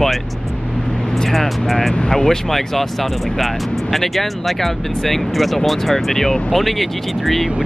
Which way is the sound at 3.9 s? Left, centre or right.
Centre.